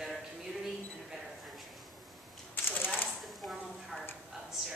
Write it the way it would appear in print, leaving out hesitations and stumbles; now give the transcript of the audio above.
Better community and a better country. So that's the formal part of the ceremony.